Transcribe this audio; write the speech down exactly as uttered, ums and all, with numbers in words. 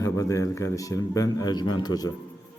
Merhaba değerli kardeşlerim, ben Ercüment Hoca.